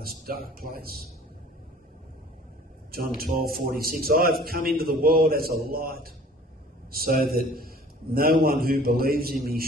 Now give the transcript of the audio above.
Dark place. John 12:46, I have come into the world as a light, so that no one who believes in me